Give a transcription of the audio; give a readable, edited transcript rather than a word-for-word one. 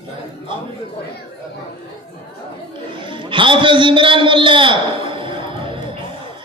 Hafez Imran Molla.